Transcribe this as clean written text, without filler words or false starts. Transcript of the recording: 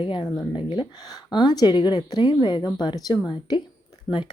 പറയുകയാണെന്നുണ്ടെങ്കിൽ ആ ചെടികൾ എത്രയും വേഗം പറിച്ചു മാറ്റി.